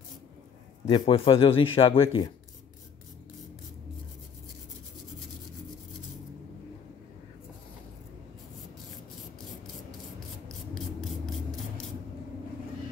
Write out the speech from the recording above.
Depois fazer os enxágue aqui.